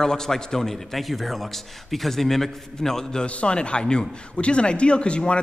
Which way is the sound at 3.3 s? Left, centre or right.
Left.